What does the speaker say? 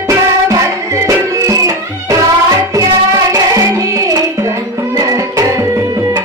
కల్పవల్లి Katyayani Kanna.